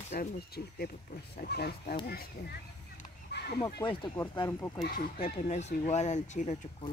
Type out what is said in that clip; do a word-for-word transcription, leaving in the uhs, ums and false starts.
Están los chiltepes, pues acá estamos. Como cuesta cortar un poco el chiltepe, no es igual al chile chocolate.